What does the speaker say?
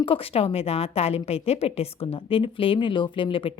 ఇంకొక స్టవ్ మీద తాలింపు అయితే పెట్టేసుకుందాం. దీన్ని ఫ్లేమ్ని లో ఫ్లేమ్లో పెట్టి.